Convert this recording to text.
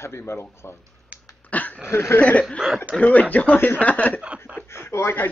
Heavy metal club. Who would join that? Well, like I.